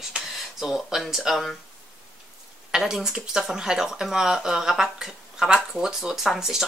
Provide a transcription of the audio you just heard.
So, und allerdings gibt es davon halt auch immer Rabattcodes, so 20,